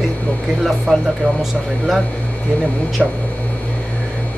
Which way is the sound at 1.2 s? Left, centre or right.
Left.